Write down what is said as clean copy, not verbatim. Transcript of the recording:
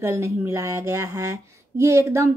नहीं मिलाया गया है। ये एकदम।